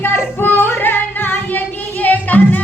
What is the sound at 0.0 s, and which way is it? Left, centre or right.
Music, left.